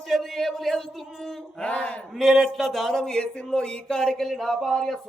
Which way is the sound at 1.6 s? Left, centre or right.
Left.